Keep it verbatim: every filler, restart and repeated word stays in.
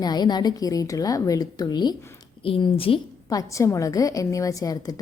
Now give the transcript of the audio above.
നടുക്കീറിയിട്ടുള്ള വെളുത്തുള്ളി, ഇഞ്ചി, പച്ചമുളക് എന്നിവ ചേർത്തിട്ട്.